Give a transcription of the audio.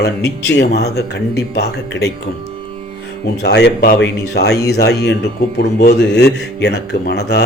நிச்சயமாக கண்டிப்பாக கிடைக்கும். உன் சாயப்பாவை நீ சாயி சாயி என்று கூப்பிடும்போது எனக்கு மனதார.